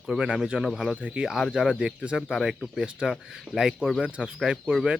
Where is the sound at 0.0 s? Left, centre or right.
Centre.